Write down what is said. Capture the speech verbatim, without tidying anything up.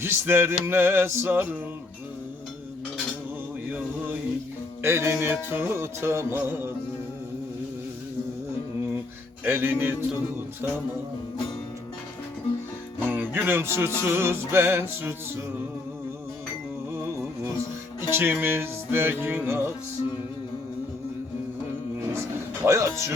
Hislerimle sarıldım oy oy, elini tutamadım, elini tutamadım. Gülüm suçsuz, ben suçsuz, ikimiz de günahsız. Hayat.